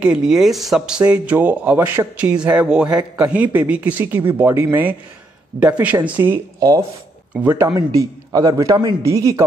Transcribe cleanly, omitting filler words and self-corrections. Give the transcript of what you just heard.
के लिए सबसे जो आवश्यक चीज है वो है कहीं पे भी किसी की भी बॉडी में deficiency of vitamin D. अगर विटामिन डी की